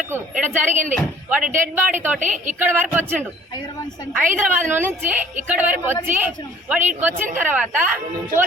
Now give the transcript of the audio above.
ఇక్కడ జరిగింది. వాడి డెడ్ బాడీ తోటి ఇక్కడ వరకు వచ్చిండు. హైదరాబాద్ నుంచి ఇక్కడ వరకు వచ్చి వాడు ఇక్కడికి వచ్చిన తర్వాత.